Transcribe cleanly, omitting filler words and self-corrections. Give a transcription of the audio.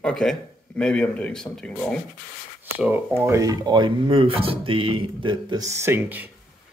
Okay, maybe I'm doing something wrong. So I moved the sink.